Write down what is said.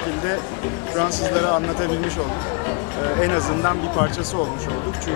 Şekilde Fransızlara anlatabilmiş olduk. En azından bir parçası olmuş olduk. Çünkü